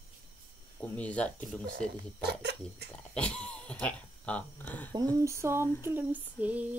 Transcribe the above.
Kum ijat kilungset hitai ti tai. Kum 10 kilungset.